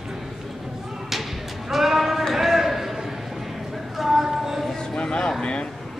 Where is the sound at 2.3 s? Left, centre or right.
Centre.